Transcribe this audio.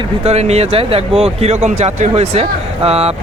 ভিতরে নিয়ে যাই, দেখবো কীরকম যাত্রী হয়েছে।